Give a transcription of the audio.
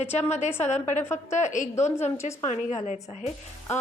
त्याच्यामध्ये साधारणपणे फक्त 1-2 चमचेच पाणी घालायचं आहे.